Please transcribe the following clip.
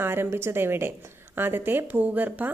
ആരംഭിച്ചത് എവിടെ? ആദ്യത്തെ ഭൂഗർഭ